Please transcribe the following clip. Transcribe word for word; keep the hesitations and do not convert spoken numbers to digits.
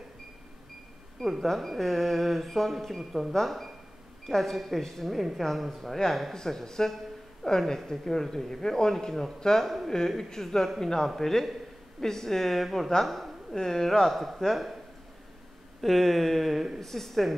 buradan e, son iki butondan gerçekleştirme imkanımız var. Yani kısacası örnekte görüldüğü gibi on iki nokta üç yüz dört miliamperi biz e, buradan e, rahatlıkla e, sistem.